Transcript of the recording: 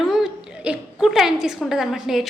ఎక్కువ టైం తీసుకుంటుంది అనమాట.